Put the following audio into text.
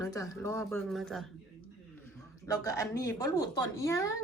นะจ๊ะรอเบิ่งนะจ๊ะ แล้วก็อันนี้บ่รู้ต้นอิหยัง